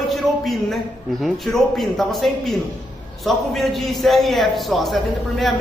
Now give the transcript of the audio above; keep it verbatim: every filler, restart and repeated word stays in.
Tirou o pino, né? Uhum. Tirou o pino, tava sem pino. Só com vira de C R F só, setenta por sessenta e seis.